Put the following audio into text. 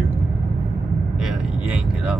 Yeah, yank it out.